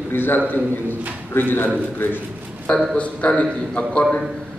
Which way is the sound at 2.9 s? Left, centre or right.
Left.